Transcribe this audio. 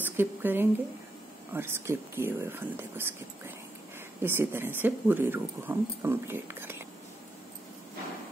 Skip करेंगे और skip किए हुए फंदे को स्किप करेंगे। इसी तरह से पूरी रो को हम कंप्लीट कर लें।